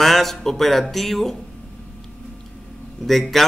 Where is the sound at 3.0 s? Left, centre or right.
Centre.